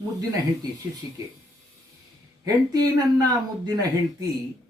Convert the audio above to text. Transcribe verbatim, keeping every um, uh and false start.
ಮುದ್ದಿನ ಹೆಂಡತಿ ಶೀರ್ಷಿಕೆ. ಹೆಂಡತಿ ನನ್ನ ಮುದ್ದಿನ ಹೆಂಡತಿ.